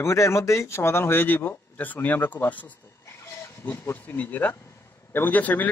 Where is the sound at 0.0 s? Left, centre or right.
Left.